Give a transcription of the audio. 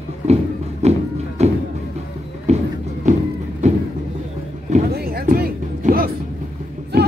Swing, hand swing, close.